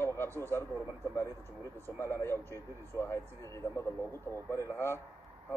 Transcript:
Qaabsi Wasaaradda Horumarinta Maaliyadda Jamhuuriyadda Somaliland ayaa ujeedadiisu ahayd sidii ciidamada loogu tababari lahaa.